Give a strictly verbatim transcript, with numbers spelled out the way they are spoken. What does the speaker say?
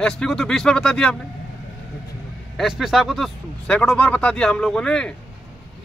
SP को तो बीस बार बता दिया हमने, एसपी साहब को तो सैकड़ों बार बता दिया हम लोगों ने।